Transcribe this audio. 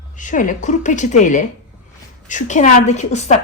Şöyle kuru peçeteyle şu kenardaki ıslak.